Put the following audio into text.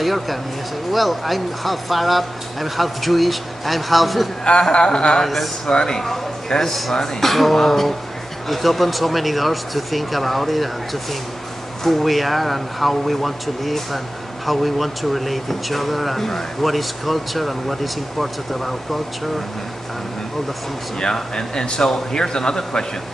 Mallorcan? And you say, well, I'm half Arab, I'm half Jewish, I'm half. That's funny. That's funny. So it opened so many doors to think about it and to think who we are and how we want to live and how we want to relate each other and what is culture and what is important about culture and all the things. Yeah, and so here's another question.